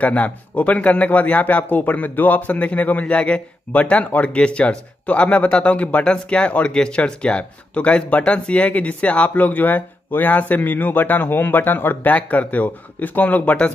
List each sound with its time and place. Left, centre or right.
0.0 s a man's voice: left